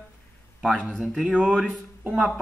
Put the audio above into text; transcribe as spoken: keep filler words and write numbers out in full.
Páginas anteriores, uma